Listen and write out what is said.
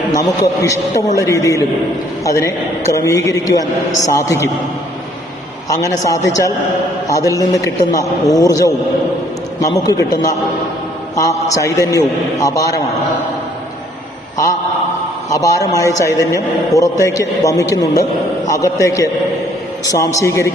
നമുക്ക് ഇഷ്ടമുള്ള രീതിയിലും അതിനെ ക്രമീകരിക്കുവാൻ സാധിക്കും. അങ്ങനെ സാധിച്ചാൽ അതിൽ നിന്ന് കിട്ടുന്ന ഊർജവും നമുക്ക് കിട്ടുന്ന ആ ചൈതന്യവും അപാരമാണ്. ആ അപാരമായ ചൈതന്യം പുറത്തേക്ക് വമിക്കുന്നുണ്ട്, അകത്തേക്ക് സ്വാംശീകരിക്കും.